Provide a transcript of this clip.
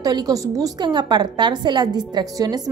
Católicos buscan apartarse las distracciones.